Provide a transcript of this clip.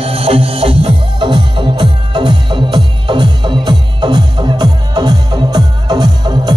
(no speech)